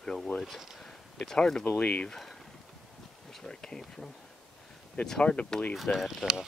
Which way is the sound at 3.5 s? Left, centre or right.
Centre.